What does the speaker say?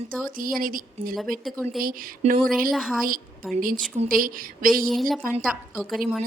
ఎంతో తీయనిది. నిలబెట్టుకుంటే నూరేళ్ల హాయి, పండించుకుంటే వెయ్యేళ్ల పంట. ఒకరి మనసు.